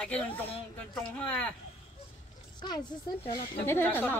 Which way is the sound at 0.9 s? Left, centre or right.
Centre.